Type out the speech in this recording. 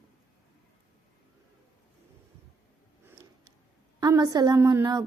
આ મસાલામાં ન.